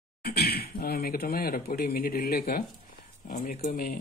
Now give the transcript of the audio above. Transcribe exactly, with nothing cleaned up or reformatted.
මේක තමයි අර පොඩි මිනි ඩ්‍රිල් එක. මේක මේ.